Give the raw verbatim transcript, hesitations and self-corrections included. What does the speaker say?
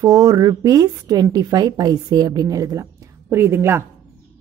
Four rupees twenty five paise அப்படின்னு எழுதலாம். புரியுதுங்களா?